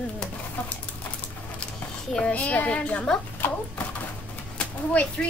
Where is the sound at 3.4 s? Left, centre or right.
Left.